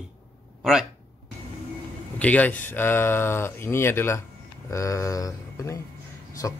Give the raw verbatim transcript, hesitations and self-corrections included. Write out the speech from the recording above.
Alright. Okay guys, uh, ini adalah uh, apa ni? Soket.